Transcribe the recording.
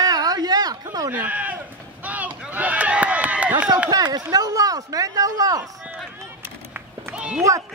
Oh, yeah. Come on now. That's okay. It's no loss, man. No loss. What?